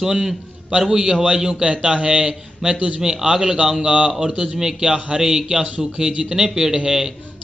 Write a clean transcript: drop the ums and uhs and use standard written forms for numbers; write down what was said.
सुन, प्रभु यहोवा यूं कहता है, मैं तुझ में आग लगाऊंगा और तुझ में क्या हरे क्या सूखे जितने पेड़ हैं।